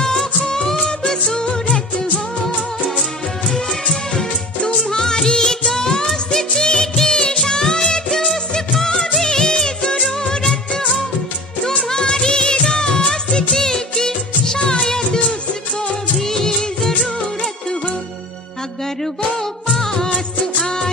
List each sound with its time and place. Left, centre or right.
0.0 s music: centre
0.5 s music of bollywood: centre
4.9 s music of bollywood: centre
14.8 s music: centre
16.2 s music of bollywood: centre
19.7 s music: centre